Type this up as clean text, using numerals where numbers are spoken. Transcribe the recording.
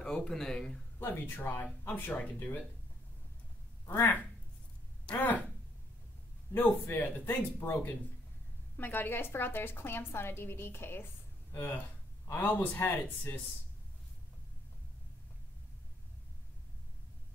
Opening. Let me try. I'm sure I can do it. No fair. The thing's broken. Oh my god, you guys forgot there's clamps on a DVD case. Ugh. I almost had it, sis.